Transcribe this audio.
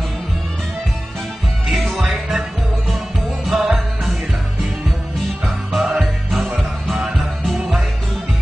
Dito ay nagkukumpukan ng ilang milyong standby na walang hanap buhay kundi.